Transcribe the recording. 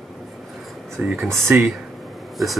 So you can see this